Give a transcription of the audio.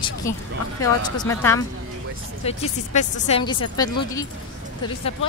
O chvíľočku sme tam. To je 1575 ľudí, ktorí sa